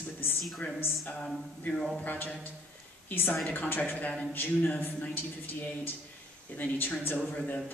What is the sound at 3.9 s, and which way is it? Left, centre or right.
Speech, left.